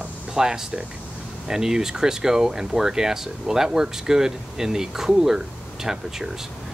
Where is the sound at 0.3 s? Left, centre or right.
Centre.